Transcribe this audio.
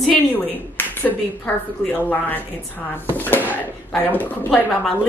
Continuing to be perfectly aligned in time with God. Like, I'm complaining about my